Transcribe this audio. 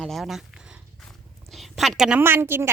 แล้วนะ ผัดกับน้ำมันกินกับ